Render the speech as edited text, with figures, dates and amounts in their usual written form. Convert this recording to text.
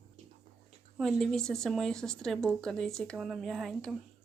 Ой, дивіться, це моєї сестри булка, дивіться, яка вона м'ягенька.